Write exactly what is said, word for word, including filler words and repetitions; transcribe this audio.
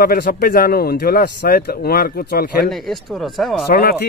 तपाईँहरू सबै जानुहुन्थ्यो होला सायद उहाँहरूको चलखेल। होइन, यस्तो रहेछ। शरणार्थी।